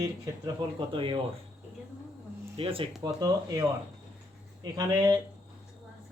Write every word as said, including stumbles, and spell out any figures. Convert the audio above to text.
ক্ষেত্রফল কত এওর, ঠিক আছে, কত এওর। এখানে।